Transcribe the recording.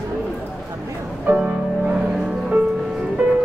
(no speech)